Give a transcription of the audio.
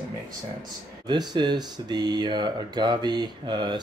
It makes sense. This is the agave.